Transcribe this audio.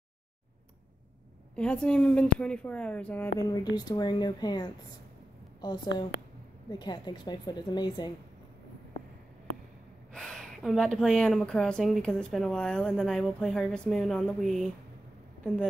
It hasn't even been 24 hours and I've been reduced to wearing no pants. Also, the cat thinks my foot is amazing. I'm about to play Animal Crossing because it's been a while, and then I will play Harvest Moon on the Wii, and then